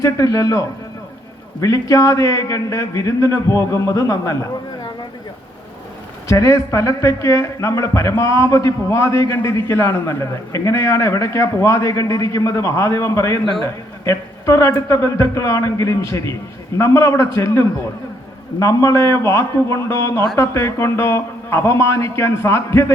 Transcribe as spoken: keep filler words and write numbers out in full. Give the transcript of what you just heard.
വിളിച്ചിട്ടില്ലല്ലോ. വിളിക്കാതെ കണ്ട് വിരുന്നിന് പോകുന്നത് നന്നല്ല. ചില സ്ഥലത്തേക്ക് നമ്മൾ പരമാവധി പോവാതെ കണ്ടിരിക്കലാണ് നല്ലത്. എങ്ങനെയാണ്, എവിടേക്കാ പോവാതെ കണ്ടിരിക്കുന്നത്? മഹാദേവൻ പറയുന്നുണ്ട്, എത്ര അടുത്ത ബന്ധുക്കളാണെങ്കിലും ശരി, നമ്മളവിടെ ചെല്ലുമ്പോൾ നമ്മളെ വാക്കുകൊണ്ടോ നോട്ടത്തെ കൊണ്ടോ അപമാനിക്കാൻ സാധ്യത.